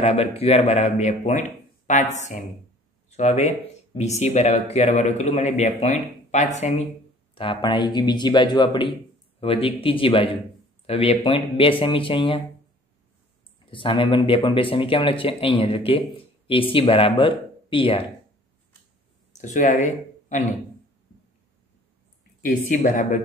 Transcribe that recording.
બરાબર QR બરાબર 2.5 semi. શું આવે? બીસી બરાબર QR બરાબર કેટલું મળે? 2.5 સેમી. તો આ પણ આવી ગયું બીજી બાજુ આપણી. વધી ત્રીજી બાજુ, તો 2.2 સેમી છે અહીંયા. તો સામે પણ 2.2 સેમી કેમ લખશે અહીંયા? એટલે કે એસી બરાબર પીઆર. તો શું આવે? અને એસી બરાબર.